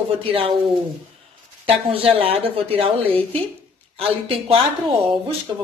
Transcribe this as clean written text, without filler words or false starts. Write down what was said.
Eu vou tirar o... Tá congelado, eu vou tirar o leite. Ali tem 4 ovos que eu vou